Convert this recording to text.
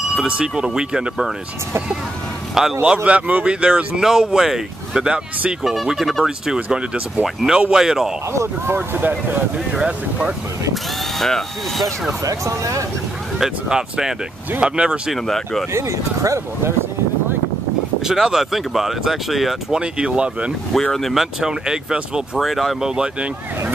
For the sequel to Weekend at Bernie's. I love that movie. There is no way that that sequel, Weekend at Bernie's 2, is going to disappoint. No way at all. I'm looking forward to that new Jurassic Park movie. Yeah. See the special effects on that? It's outstanding. Dude, I've never seen them that good. It's incredible. I've never seen anything like it. Actually, now that I think about it, it's actually 2011. We are in the Mentone Egg Festival Parade. I am Mo Lightning.